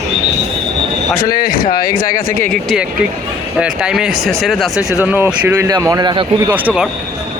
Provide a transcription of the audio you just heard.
আসলে এক জায়গা থেকে এক একটি এক এক টাইমে সেরে যাচ্ছে, সেজন্য শিডিউলটা মনে রাখা খুবই কষ্টকর।